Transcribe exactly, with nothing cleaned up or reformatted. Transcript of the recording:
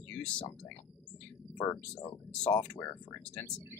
Use something for so software, for instance.